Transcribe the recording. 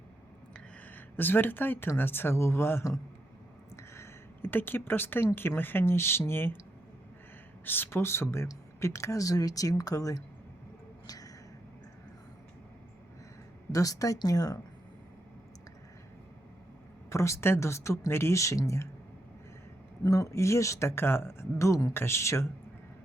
Звертайте на це увагу. І такі простенькі механічні способи підказують інколи достатньо просте доступне рішення. Ну, є ж така думка, що